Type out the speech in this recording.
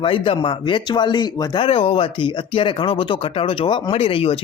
વાયદામાં વેચવાલી વધારે હોવાથી અત્યારે ઘણો બધો ઘટાડો જોવા મળી રહ્યો છે.